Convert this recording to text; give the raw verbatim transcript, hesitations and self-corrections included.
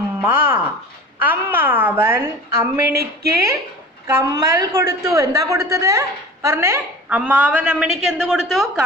അമ്മ. അമ്മാവൻ അമ്മിണിക്ക് കമ്മൽ കൊടുത്തു. എന്താ കൊടുത്തത് പറഞ്ഞേ? അമ്മാവൻ അമ്മിണിക്ക് എന്ത് കൊടുത്തു?